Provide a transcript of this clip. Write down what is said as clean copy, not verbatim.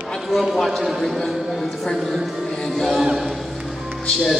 I grew up watching Aretha Franklin, and she has